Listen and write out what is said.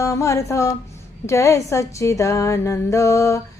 Samarth, Jai Sachchidanand.